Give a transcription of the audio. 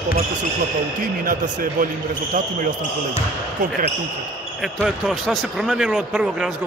Polako se uklapa u tim i nada se boljim rezultatima i ostanku u ligi. Konkretno, ukratko. E, to je to. Šta se promenilo od prvog razgovora?